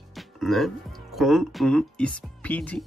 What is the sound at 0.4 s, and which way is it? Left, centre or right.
Speech, centre.